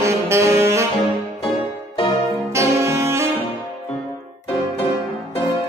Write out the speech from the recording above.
(no speech)